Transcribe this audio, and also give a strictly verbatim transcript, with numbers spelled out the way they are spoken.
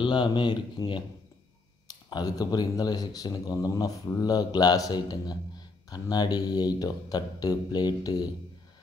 எல்லாமே இருக்குங்க. அதுக்கப்புறம் இந்த செக்ஷனுக்கு வந்தோம்னா ஃபுல்லாக கிளாஸ் ஐட்டங்க, கண்ணாடி ஐட்டம், தட்டு, பிளேட்டு.